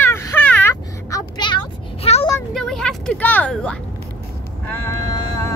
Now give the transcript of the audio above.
A half about how long do we have to go?